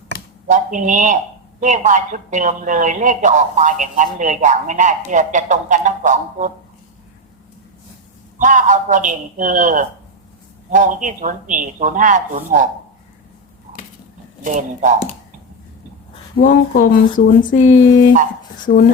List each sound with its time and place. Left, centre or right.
0.4 s a man's voice: right
8.4 s a man's voice: right
14.4 s a man's voice: right
16.4 s speech: left